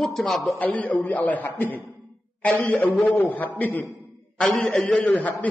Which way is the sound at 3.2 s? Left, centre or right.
Left.